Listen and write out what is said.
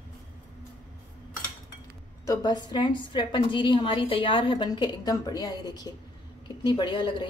तो बस फ्रेंड्स, पंजीरी हमारी तैयार है बनके, एकदम बढ़िया। ये देखिए कितनी बढ़िया लग रही।